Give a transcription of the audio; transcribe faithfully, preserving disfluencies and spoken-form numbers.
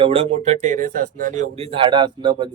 एवढं मोठं टेरेस असणं आणि एवढी झाडं असणं म्हणजे.